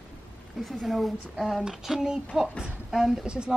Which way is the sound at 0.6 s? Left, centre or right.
Centre.